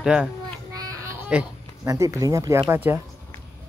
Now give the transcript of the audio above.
Udah. Nanti belinya beli apa aja?